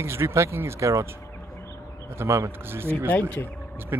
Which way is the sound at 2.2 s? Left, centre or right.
Right.